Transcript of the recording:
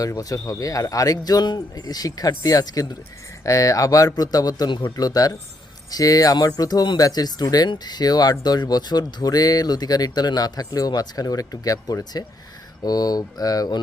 10 বছর হবে। আর আরেকজন শিক্ষার্থী আজকে আবার প্রত্যাবর্তন ঘটলো তার। সে আমার প্রথম ব্যাচের স্টুডেন্ট। সেও 8-10 বছর ধরে লতিকা নৃত্যালয়ে না থাকলেও মাঝখানে ওর একটু গ্যাপ পড়েছে। ও।